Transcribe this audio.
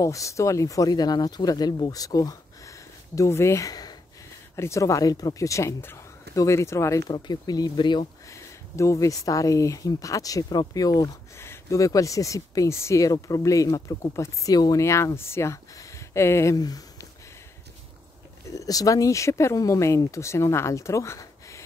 Posto all'infuori della natura del bosco dove ritrovare il proprio centro, dove ritrovare il proprio equilibrio, dove stare in pace proprio, dove qualsiasi pensiero, problema, preoccupazione, ansia svanisce per un momento, se non altro.